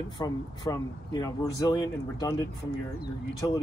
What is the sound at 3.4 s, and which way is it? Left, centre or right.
Speech, centre.